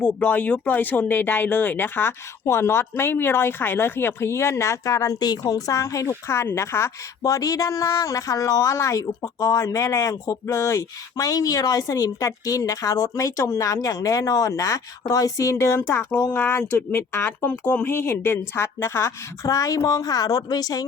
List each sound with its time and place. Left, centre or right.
0.0 s speech: centre; by 5.1 s left
5.2 s speech: left